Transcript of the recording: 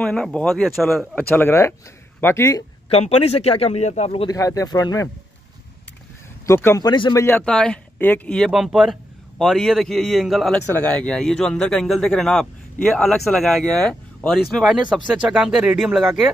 है ना, बहुत ही अच्छा लग रहा है। बाकी कंपनी से क्या क्या मिल जाता है आप लोगों को दिखा देते हैं फ्रंट में। तो कंपनी से मिल जाता है एक ये बम्पर, और ये देखिए ये एंगल अलग से लगाया गया है। ये जो अंदर का एंगल देख रहे हैं ना आप, ये अलग से लगाया गया है। और इसमें भाई ने सबसे अच्छा काम किया, रेडियम लगा के।